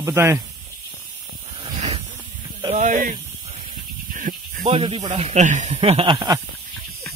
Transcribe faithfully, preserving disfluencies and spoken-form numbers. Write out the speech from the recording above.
बताएं। भाई बहुत जल्दी पड़ा।